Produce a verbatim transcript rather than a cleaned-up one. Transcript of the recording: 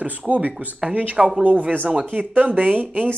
Cúbicos, a gente calculou o Vzão aqui também em